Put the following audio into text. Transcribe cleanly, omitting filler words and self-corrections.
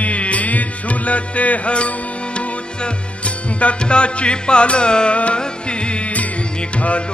झुलते हळूच दत्ताची पालखी निघालो.